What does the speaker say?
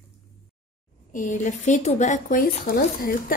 لفيته بقى كويس خلاص. هبدأ.